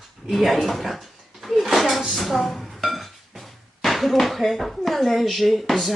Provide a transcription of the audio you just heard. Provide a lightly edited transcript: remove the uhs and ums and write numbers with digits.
Jajka. I ciasto kruche należy.